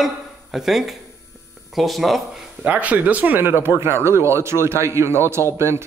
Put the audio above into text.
I think. Close enough. Actually, this one ended up working out really well. It's really tight, even though it's all bent.